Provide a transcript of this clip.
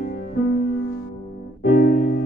(no speech)